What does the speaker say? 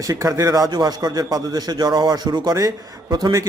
শিক্ষার্থীরা রাজু ভাস্কর্যের পাদদেশে জড়ো হওয়া শুরু করে। প্রথমে।